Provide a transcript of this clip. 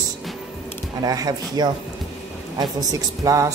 And I have here iPhone 6 Plus.